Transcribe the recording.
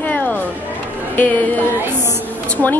Hell, it's 20.